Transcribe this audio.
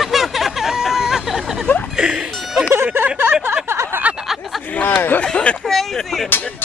This is nice. Crazy.